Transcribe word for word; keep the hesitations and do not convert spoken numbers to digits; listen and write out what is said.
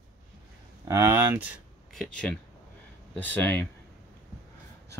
And kitchen, the same. So